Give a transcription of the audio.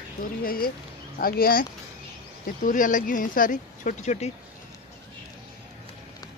तोरी है ये, आगे आए, ये तोरियाँ लगी हुई सारी छोटी छोटी।